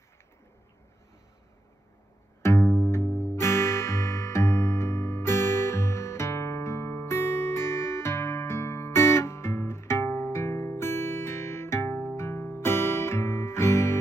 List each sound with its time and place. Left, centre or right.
2.4 s music: left